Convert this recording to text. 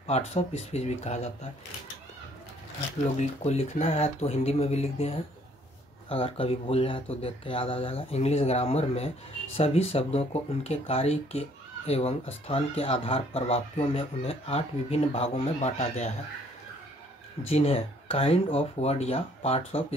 Parts of speech भी कहा जाता है। आप लोग को लिखना है तो हिंदी में भी लिख दिए हैं, अगर कभी भूल जाए तो देख के याद आ जाएगा। इंग्लिश ग्रामर में सभी शब्दों को उनके कार्य के एवं स्थान के आधार पर वाक्यों में उन्हें 8 विभिन्न भागों में बांटा गया है, जिन्हें kind of word या पार्ट्स ऑफ।